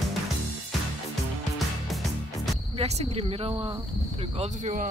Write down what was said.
Бях се гримирала, приготвила.